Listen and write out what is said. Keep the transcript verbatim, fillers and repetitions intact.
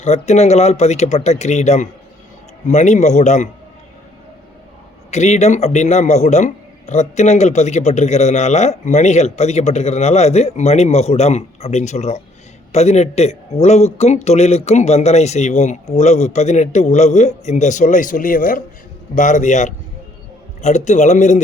ரத்தினங்களால் பதிக்கப்பட்ட கிரீடம் மணிமகுடம். கிரீடம் அப்படின்னா மகுடம், ரத்தினங்கள் பதிக்கப்பட்டிருக்கிறதுனால, மணிகள் பதிக்கப்பட்டிருக்கிறதுனால அது மணிமகுடம் அப்படின்னு சொல்கிறோம். பதினெட்டு உழவுக்கும் தொழிலுக்கும் வந்தனை செய்வோம். உழவு, பதினெட்டு உழவு. இந்த சொல்லை சொல்லியவர் பாரதியார். அடுத்து வலமிருந்து.